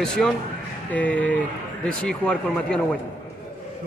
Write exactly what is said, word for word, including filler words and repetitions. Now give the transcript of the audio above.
Presión, eh, decidí jugar con Matías Novelli.